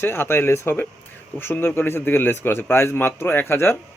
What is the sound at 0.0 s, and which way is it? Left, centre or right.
A man's voice, left.